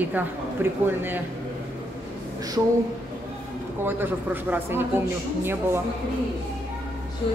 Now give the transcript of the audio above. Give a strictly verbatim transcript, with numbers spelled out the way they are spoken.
Какие-то прикольные шоу. Такого тоже в прошлый раз, я не помню, не было.